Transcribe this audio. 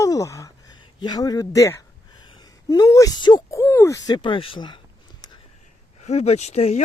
Я говорю: "Де?" Ну, ось курси пройшла. Вибачте, я.